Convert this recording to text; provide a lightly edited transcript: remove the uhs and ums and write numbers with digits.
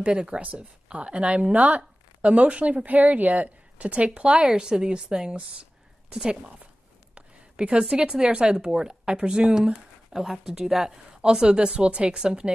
Bit aggressive. And I'm not emotionally prepared yet to take pliers to these things to take them off. Because to get to the other side of the board, I presume I will have to do that. Also, this will take some